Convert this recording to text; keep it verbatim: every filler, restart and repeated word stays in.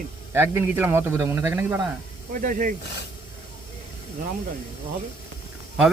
একদিন গেছিলাম, অত বোধ মনে থাকে নাকি পাড়া? ওইটা সেই হবে। হবে।